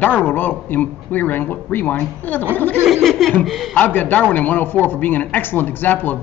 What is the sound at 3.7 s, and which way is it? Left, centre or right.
A man's voice, left.